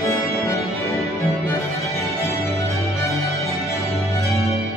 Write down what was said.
(no speech)